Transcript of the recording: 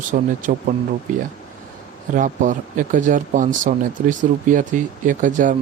954 રૂપિયા. રાપર 1530 રૂપિયાથી 1000.